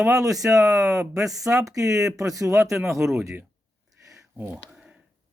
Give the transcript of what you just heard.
Вдавалося без сапки працювати на городі. О.